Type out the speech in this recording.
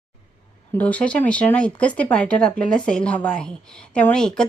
डोशाच्या मिश्रणा इतकंच ते बॅटर आपल्याला सैल हवं आहे, त्यामुळे एकत्र.